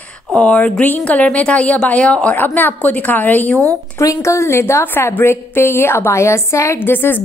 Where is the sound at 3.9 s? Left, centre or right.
Left.